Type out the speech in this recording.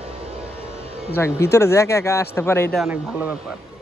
যাক, ভিতরে যে একা একা আসতে পারে এটা অনেক ভালো ব্যাপার।